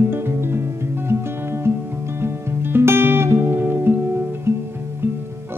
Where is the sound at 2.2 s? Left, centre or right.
Right.